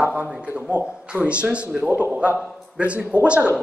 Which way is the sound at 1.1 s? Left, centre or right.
Right.